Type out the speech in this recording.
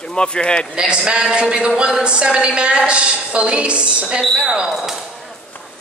Get him off your head. Next match will be the 170 match, Felice and Merrill.